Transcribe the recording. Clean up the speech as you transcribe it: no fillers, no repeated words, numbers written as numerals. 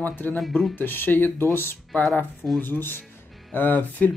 Uma trena bruta, cheia dos parafusos.